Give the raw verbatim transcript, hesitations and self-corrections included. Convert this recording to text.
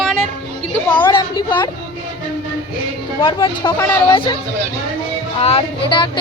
ওয়ানের কিন্তু পাওয়ার অ্যাম্পলিফায়ার, পরপর ছখানা রয়েছে। আর এটা একটা।